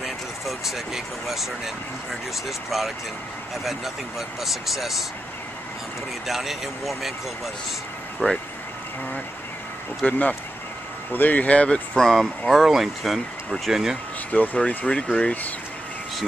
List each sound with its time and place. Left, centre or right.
0.0 s speech: centre
4.4 s speech: centre
6.2 s speech: centre
8.2 s speech: centre
10.0 s speech: left
12.0 s speech: centre
14.3 s speech: left
14.9 s speech: left